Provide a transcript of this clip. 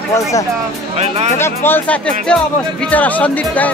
पल्सा। केटा पल्सा त्यस्तै हो, अब बिचरा सन्दीप दाइ।